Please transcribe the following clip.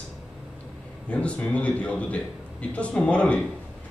I onda smo imali diodu D. I to smo morali.